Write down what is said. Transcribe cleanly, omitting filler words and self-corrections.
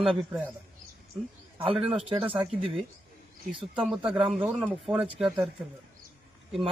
ಅಭಿಪ್ರಾಯ ಅದ. ಆಲ್ರೆಡಿ ನಾವು ಸ್ಟೇಟಸ್ ಹಾಕಿದ್ದೀವಿ. ಈ ಸುತ್ತಮುತ್ತ ಗ್ರಾಮದವರು ನಮಗೆ ಫೋನ್ ಹಚ್ಚಿ ಕೇಳ್ತಾ ಇರ್ತಿದ್ರು. ಈ.